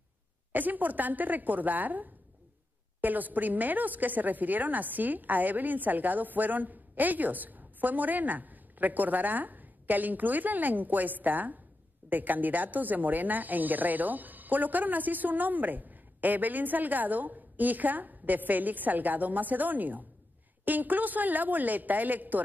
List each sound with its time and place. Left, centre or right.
0.5 s a woman's voice: right